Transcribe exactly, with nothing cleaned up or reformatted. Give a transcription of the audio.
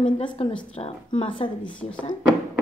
Almendras con nuestra masa deliciosa.